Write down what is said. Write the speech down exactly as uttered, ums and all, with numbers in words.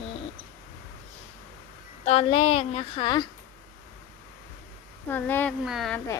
ตอนแรกนะคะ ตอนแรกมาแบบ